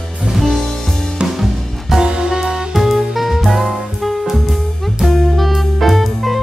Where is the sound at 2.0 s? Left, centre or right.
Centre.